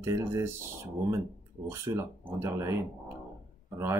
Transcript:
Tell this woman, Ursula von der Leyen,